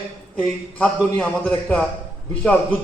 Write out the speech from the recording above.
এই খাদ্য নিয়ে আমাদের একটা বিশাল যুদ্ধ।